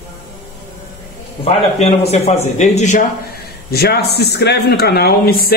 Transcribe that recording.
Vale a pena você fazer. Desde já, já se inscreve no canal, me segue.